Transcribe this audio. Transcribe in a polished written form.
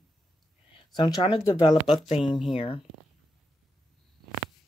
So I'm trying to develop a theme here.